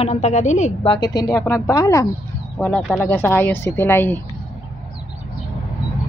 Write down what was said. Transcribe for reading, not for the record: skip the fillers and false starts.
Ang tagadilig. Bakit hindi ako nagpaalam? Wala talaga sa ayos si Tilay.